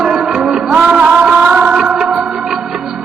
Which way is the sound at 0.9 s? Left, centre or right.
Right.